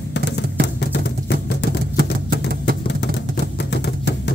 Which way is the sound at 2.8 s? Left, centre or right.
Left.